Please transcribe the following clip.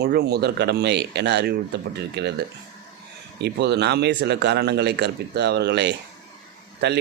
முழு முதற் கடமை என அறிவுறுத்தப்பட்டிருக்கிறது. இப்போது நாமே சில காரணங்களை கற்பித்து அவர்களை தள்ளி.